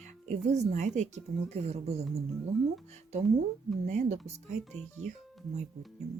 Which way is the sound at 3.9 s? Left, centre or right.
Right.